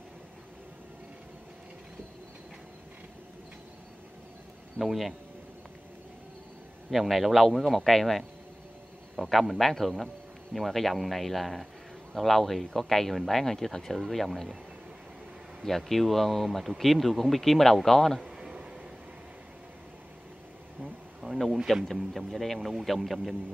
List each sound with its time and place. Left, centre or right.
4.7 s a man's voice: centre
6.9 s a man's voice: centre
15.6 s a man's voice: centre
18.4 s a sound: centre
20.8 s bee: centre
21.7 s a man's voice: centre